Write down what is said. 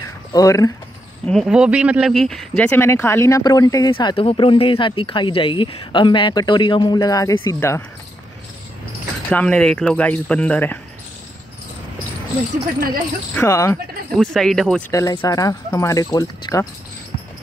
और वो भी मतलब कि जैसे मैंने खा ली ना परोंठे के साथ, वो परोंठे के साथ ही खाई जाएगी। अब मैं कटोरी का मुंह लगा के सीधा। सामने देख लो गाइस, बंदर है। हाँ, उस साइड हॉस्टल है सारा हमारे कॉलेज का।